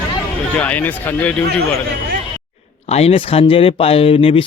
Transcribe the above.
INS খাঞ্জারে duty করে দেখো। INS খাঞ্জারে navy.